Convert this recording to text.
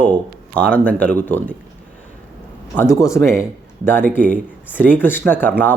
ఆనందం కలుగుతోంది. అందుకోసమే దానికి శ్రీకృష్ణ.